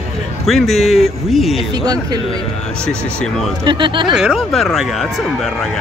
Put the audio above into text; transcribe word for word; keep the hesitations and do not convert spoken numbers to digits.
Quindi, oui, È figo anche lui. Sì, sì, sì, molto. È vero, un bel ragazzo, un bel ragazzo.